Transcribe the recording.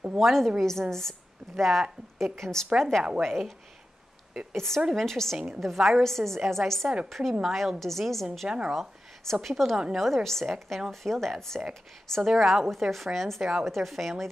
One of the reasons that it can spread that way, it's sort of interesting. The virus is, as I said, a pretty mild disease in general. So people don't know they're sick. They don't feel that sick. So they're out with their friends, they're out with their family.